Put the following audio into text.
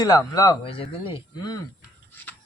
দিলাম, লাও। ওই যে দিলি। হুম।